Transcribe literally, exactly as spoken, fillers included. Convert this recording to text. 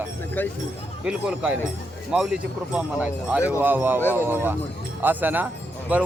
नाही, काहीच नाही. बिलकुल काय नाही, माऊलीची कृपा म्हणायचं. अरे वा वा वा वा वा, असं ना, बरोबर.